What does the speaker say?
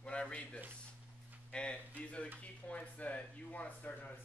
When I read this. And these are the key points that you want to start noticing.